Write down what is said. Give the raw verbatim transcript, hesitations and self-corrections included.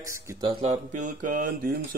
Kita tampilkan dimsum.